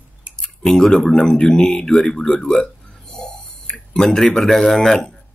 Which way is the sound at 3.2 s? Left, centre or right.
Centre.